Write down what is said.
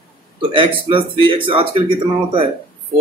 तो x plus 3x आजकल कितना होता है?